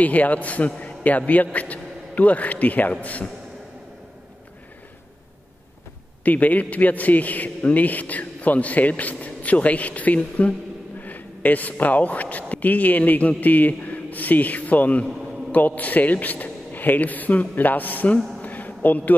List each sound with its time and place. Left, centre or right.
0.0 s a man's voice: left
6.2 s a man's voice: left
18.4 s a sound: left